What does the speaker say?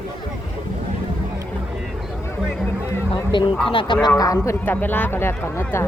เอาเป็นคณะกรรมการเพิ่นจับเวลาก็แล้วกันนะจ๊ะ